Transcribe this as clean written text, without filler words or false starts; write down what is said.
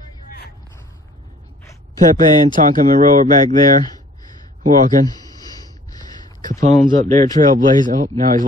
Pepe and Tonka Monroe are back there walking. Capone's up there trailblazing. Oh, now he's